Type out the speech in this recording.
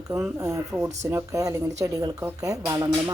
ഫ്രൂട്ട്സിനൊക്കെ അല്ലെങ്കിൽ ചെടികൾക്കൊക്കെ വളങ്ങൾ.